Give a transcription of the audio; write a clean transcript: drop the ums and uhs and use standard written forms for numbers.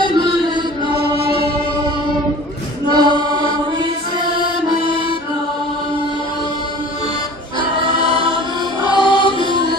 Maintenant.